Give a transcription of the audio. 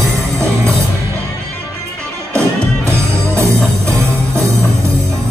(no speech)